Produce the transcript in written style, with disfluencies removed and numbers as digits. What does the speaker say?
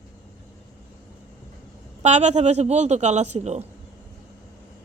পা ব্যথা পেয়েছে বলতো কালা ছিল।